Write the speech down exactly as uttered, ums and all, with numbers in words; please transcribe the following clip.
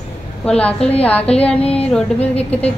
వాళ్ళ ఆకలి ఆకలి అని రోడ్డు మీదకి ఎక్కితే.